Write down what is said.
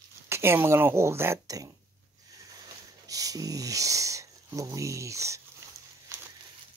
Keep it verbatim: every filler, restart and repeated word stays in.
Camera gonna hold that thing? Jeez Louise.